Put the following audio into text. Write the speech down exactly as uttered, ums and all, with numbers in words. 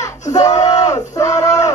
수사하라! 수사하라!